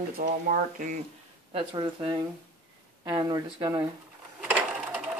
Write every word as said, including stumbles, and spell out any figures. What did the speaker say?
It's all marked and that sort of thing. And we're just gonna